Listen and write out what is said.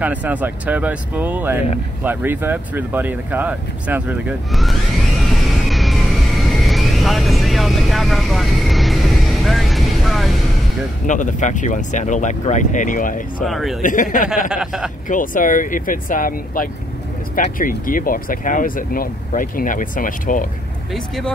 Kind of sounds like turbo spool and like reverb through the body of the car. It sounds really good. Hard to see on the camera, but very steep road. Good. Not that the factory one sounded all that great anyway. So. Not really. Cool. So if it's like factory gearbox, like how is it not breaking that with so much torque? These gearboxes